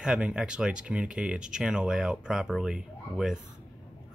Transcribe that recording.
Having xLights communicate its channel layout properly with